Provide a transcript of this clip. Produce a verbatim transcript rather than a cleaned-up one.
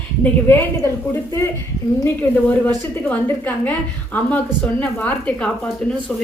இன்னைக்கு வேண்டுதல் கொடுத்து இன்னைக்கு இந்த ஒரு வருஷத்துக்கு வந்திருக்காங்க. அம்மாவுக்கு சொன்ன வார்த்தை காப்பாற்றணும்னு சொல்லி.